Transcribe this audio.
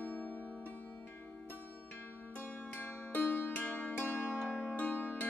(no speech)